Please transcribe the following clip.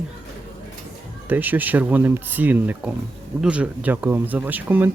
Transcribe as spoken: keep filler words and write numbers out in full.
Те, що з червоним цінником. Дуже дякую вам за ваші коментарі.